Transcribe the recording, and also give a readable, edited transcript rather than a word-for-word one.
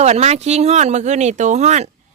วันมาคิงฮ้อนเมื่อคืนนี่โตฮ้อน